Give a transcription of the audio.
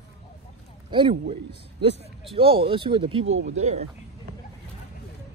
Anyways, let's see what the people over there.